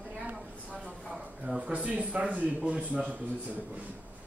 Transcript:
Матеріального процесуального права. В касаційній скарзі повністю наша позиція виконана.